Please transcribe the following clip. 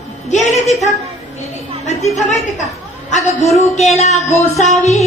गेले तिथं आणि तिथं माहिती का, अगं गुरु केला गोसावी.